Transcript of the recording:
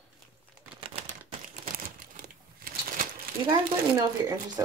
You guys let me know if you're interested.